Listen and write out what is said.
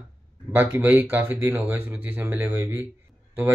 बाकी भाई काफ़ी दिन हो गए श्रुति से मिले हुए भी। तो भाई।